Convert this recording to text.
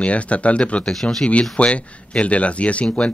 Unidad Estatal de Protección Civil fue el de las 10:50.